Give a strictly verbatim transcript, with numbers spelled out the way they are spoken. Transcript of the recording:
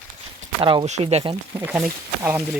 তারা অবশ্যই দেখেন এখানে আলহামদুলিল্লাহ।